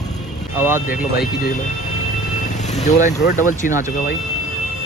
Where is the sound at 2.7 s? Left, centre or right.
Centre.